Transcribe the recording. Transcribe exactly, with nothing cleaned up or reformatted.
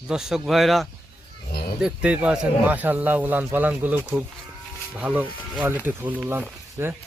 দর্শক ভাইরা দেখতেই পাচ্ছেন মাশাআল্লাহ উলান পালানগুলো খুব ভালো কোয়ালিটি ফুল উলান।